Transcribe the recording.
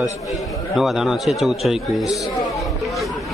નવા ધાણા છે 1421.